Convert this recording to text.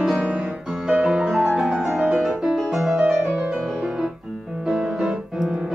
(no speech)